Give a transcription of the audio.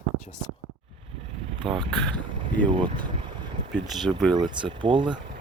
Часу. Так, і от підживили це поле.